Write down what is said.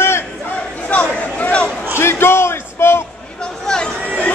Keep going. Keep going, Keep going, Smoke. Keep those legs.